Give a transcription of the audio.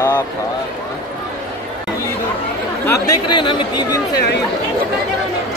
आप देख रहे हैं ना, मैं 3 दिन से आई।